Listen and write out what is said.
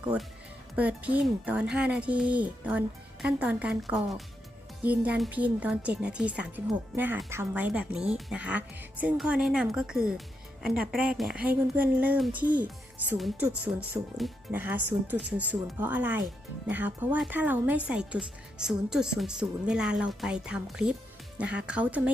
กดเปิด PIN ตอน 5 นาที ตอนขั้นตอนการกรอก ยืนยัน PIN ตอน 7 นาที 36 นะคะทำไว้แบบนี้นะคะ ซึ่งข้อแนะนำก็คือ อันดับแรกเนี่ยให้เพื่อนๆเริ่มที่ 0.00 นะคะ 0.00 เพราะอะไรนะคะ เพราะว่าถ้าเราไม่ใส่จุด 0.00 เวลาเราไปทำคลิปนะคะ เขาจะไม่